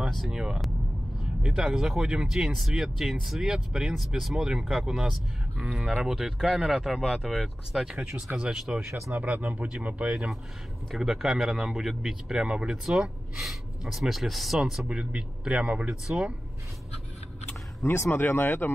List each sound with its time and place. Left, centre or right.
0.3 s speech: centre
9.1 s speech: right
11.0 s speech: centre
14.9 s speech: centre
17.8 s speech: left